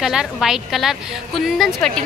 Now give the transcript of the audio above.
Colour, white colour కుందన్స్ పెట్టింది.